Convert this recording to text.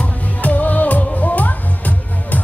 Oh, und?